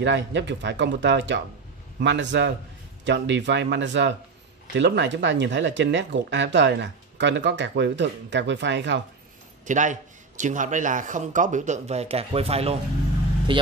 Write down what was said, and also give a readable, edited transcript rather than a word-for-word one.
Đây, nhấp chuột phải computer, chọn Manager, chọn Device Manager. Thì lúc này chúng ta nhìn thấy là trên network adapter này nè, coi nó có card biểu tượng card wifi hay không. Thì đây, trường hợp đây là không có biểu tượng về card wifi luôn. Thì giờ